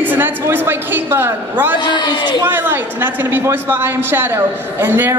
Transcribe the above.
And that's voiced by Kate Bug. Roger is Twilight, and that's going to be voiced by I Am Shadow. And there